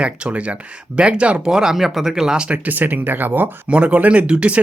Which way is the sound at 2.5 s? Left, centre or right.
Right.